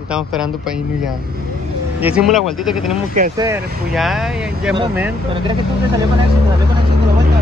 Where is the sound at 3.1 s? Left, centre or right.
Right.